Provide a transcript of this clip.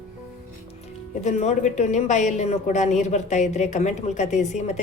ಇದನ್ನು ನೋಡಿಬಿಟ್ಟು ನಿಮ್ಮ ಬಾಯಲ್ಲಿನೂ ಕೂಡ ನೀರು ಬರ್ತಾ ಇದ್ದರೆ ಕಮೆಂಟ್ ಮೂಲಕ ತಿಳಿಸಿ. ಮತ್ತು.